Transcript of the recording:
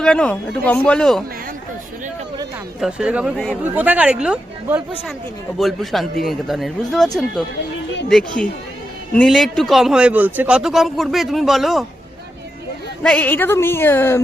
কেন একটু কম বলো। তসরের কাপড় তুমি কোথাকার এগুলো? বোলপুর শান্তিনিকেতন। বোলপুর শান্তিনিকেতনের, বুঝতে পারছেন তো? দেখি নিলে একটু কম হবে বলছে, কত কম করবে তুমি বলো না। এইটা তো।